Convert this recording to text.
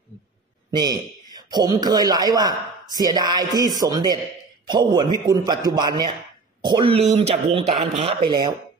นี่ผมเคยไลฟ์ว่าเสียดายที่สมเด็จพ่อหวนพิกุลปัจจุบันเนี่ยคนลืมจากวงการพระไปแล้ว